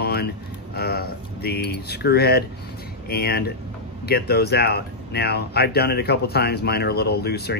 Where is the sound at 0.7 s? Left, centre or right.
Left.